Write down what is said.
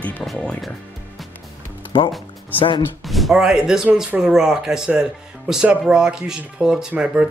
Deeper hole here. Well, send. All right, this one's for The Rock. I said, what's up, Rock? You should pull up to my birthday.